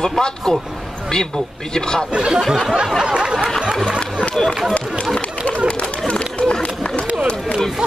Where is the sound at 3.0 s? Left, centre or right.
Right.